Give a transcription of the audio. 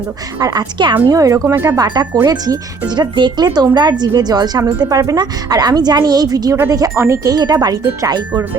আর আজকে আমিও এরকম একটা বাটা করেছি যেটা দেখলে তোমরা আর জিভে জল সামলাতে পারবে না। আর আমি জানি এই ভিডিওটা দেখে অনেকেই এটা বাড়িতে ট্রাই করবে।